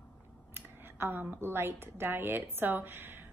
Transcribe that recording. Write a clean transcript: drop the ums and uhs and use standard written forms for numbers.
Light diet. So